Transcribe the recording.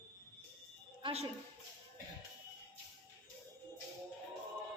আসুন।